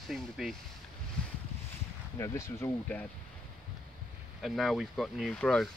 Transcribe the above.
Seem to be, you know, this was all dead, and now we've got new growth.